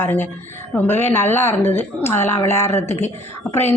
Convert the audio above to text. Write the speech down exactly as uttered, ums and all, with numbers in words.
பாருங்கள், ரொம்பவே நல்லா இருந்தது அதெல்லாம் விளையாடுறதுக்கு. அப்புறம்.